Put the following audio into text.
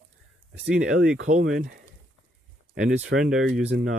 I've seen Elliot Coleman and his friend are using